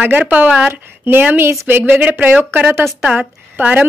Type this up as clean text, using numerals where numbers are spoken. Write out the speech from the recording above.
सागर पवार नेहमीच वेगवेगळे प्रयोग करत असतात.